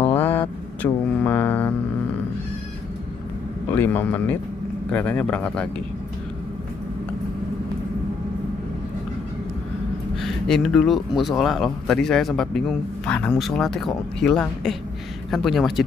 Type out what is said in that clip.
Sholat cuman 5 menit, keretanya berangkat lagi. Ini dulu musola loh. Tadi saya sempat bingung, mana musola teh kok hilang? Kan punya masjid.